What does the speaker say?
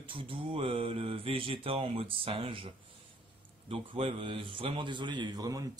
To Do, le Vegeta en mode singe. Donc ouais, vraiment désolé, il y a eu vraiment une